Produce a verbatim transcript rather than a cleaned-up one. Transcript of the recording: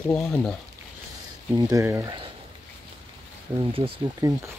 Iguana in there. I'm just looking.